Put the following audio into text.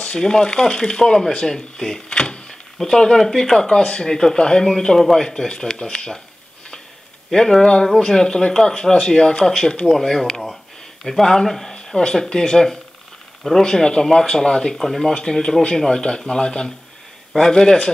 Jumala, 23 senttiä. Mutta oli tämmönen pikakassi, niin ei mun nyt ollut vaihtoehtoja tossa. Eldorado rusinat oli 2 rasiaa, 2,5 euroa. Et vähän ostettiin se rusinaton maksalaatikko, niin mä ostin nyt rusinoita, että mä laitan vähän vedessä.